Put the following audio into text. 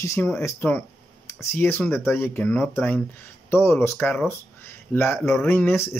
Esto sí es un detalle que no traen todos los carros. Los rines.